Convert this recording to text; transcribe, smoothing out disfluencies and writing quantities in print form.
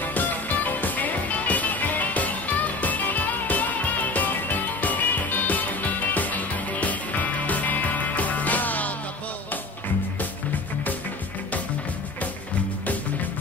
Al Capone.